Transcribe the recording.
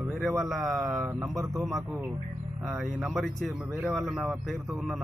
వేరే వాళ్ళ నంబర్తో మాకు ఈ నంబర్ ఇచ్చి వేరే వాళ్ళ నా పేరుతో ఉన్న.